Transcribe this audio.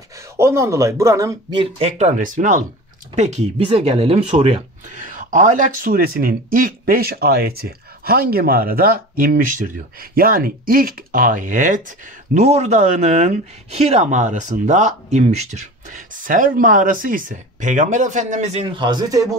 Ondan dolayı buranın bir ekran resmini alın. Peki bize gelelim soruya. Alak suresinin ilk 5 ayeti hangi mağarada inmiştir diyor. Yani ilk ayet Nur Dağı'nın Hira mağarasında inmiştir. Sevr mağarası ise Peygamber Efendimizin Hazreti Ebu